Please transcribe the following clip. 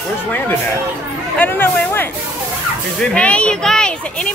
Where's Landon at? I don't know where he went. He's in here. Hey, you guys, anybody?